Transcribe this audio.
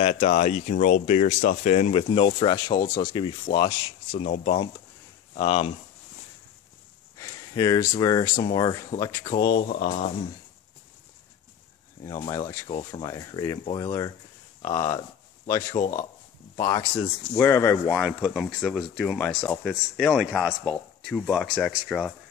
That you can roll bigger stuff in with no threshold, so it's gonna be flush, so no bump. Here's where some more electrical, you know, my electrical for my radiant boiler, electrical boxes, wherever I want to put them, because it was doing it myself. It only costs about $2 extra.